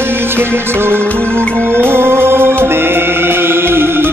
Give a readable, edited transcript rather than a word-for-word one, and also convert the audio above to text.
牵手度过每。